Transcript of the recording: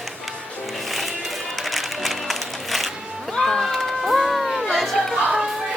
됐다. 와, 맛있겠다.